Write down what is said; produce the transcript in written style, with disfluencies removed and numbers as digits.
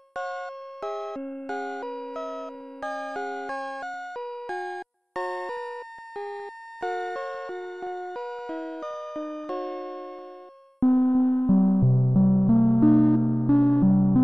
(no speech)